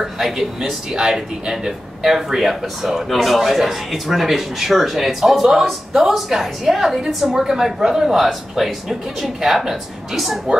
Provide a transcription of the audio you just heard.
I get misty-eyed at the end of every episode. No, it's Renovation Church, and it's... Oh, those guys, yeah, they did some work at my brother-in-law's place. New kitchen cabinets. Decent work.